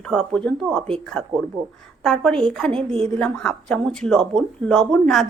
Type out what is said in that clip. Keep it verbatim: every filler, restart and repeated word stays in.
হওয়া পর্যন্ত অপেক্ষা করব। তারপরে এখানে দিয়ে দিলাম হাফ চামচ লবণ। লবণ না।